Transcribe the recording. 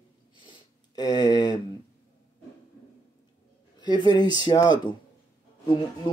reverenciado no